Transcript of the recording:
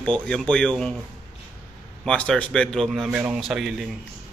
Yan po yung master's bedroom na merong sariling